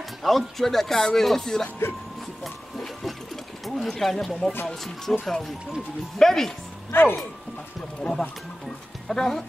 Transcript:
I want to throw the car away if you like. Who you can never more car, you throw car away. Baby. Oh. Baba.